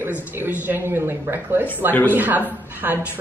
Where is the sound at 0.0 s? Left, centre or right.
Right.